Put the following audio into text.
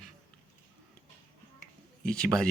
हिची भाजी.